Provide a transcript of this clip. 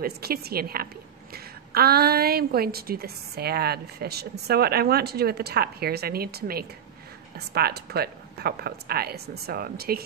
Was kissy and happy. I'm going to do the sad fish. And so what I want to do at the top here is I need to make a spot to put Poutpout's eyes. And so I'm taking